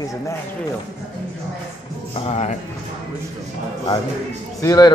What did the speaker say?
In Nashville. All right. All right. See you later.